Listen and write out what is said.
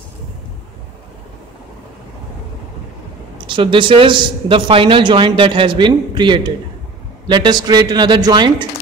So this is the final joint that has been created. Let us create another joint.